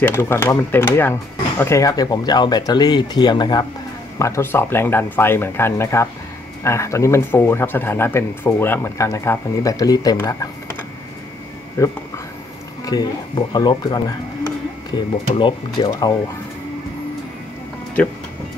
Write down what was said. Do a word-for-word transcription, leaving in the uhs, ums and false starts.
สียบดูก่อนว่ามันเต็มหรือยัง โอเคครับ เดี๋ยวผมจะเอาแบตเตอรี่เทียมนะครับ มาทดสอบแรงดันไฟเหมือนกันนะครับ อ่ะ ตอนนี้มัน full ครับ สถานะเป็น full แล้วเหมือนกันนะครับ อันนี้แบตเตอรี่เต็มแล้ว ปึ๊บ โอเค บวกกับลบดูก่อนนะ โอเค บวกกับลบ เดี๋ยวเอา จึ๊บ